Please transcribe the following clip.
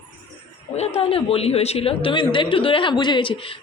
ওটা তাহলে বলি হয়েছিল। তুমি একটু দূরে, হ্যাঁ বুঝে গেছি।